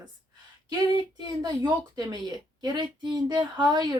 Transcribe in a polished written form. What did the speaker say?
Gerektiğinde yok demeyi, gerektiğinde hayır.